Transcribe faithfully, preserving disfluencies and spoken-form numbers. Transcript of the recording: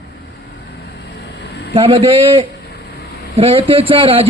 त्यामध्ये रयतेचा राजा.